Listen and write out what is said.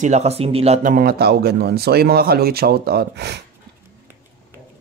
Sila kasi hindi lahat ng mga tao ganun. So ay mga kalugit, shout out.